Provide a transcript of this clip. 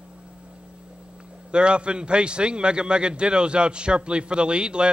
They're off and pacing. Mega Mega Ditto's out sharply for the lead.